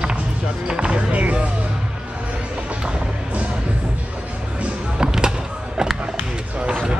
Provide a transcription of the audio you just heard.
Sorry, buddy.